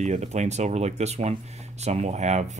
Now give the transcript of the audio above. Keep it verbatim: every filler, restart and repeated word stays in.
The, uh, the plain silver like this one. Some will have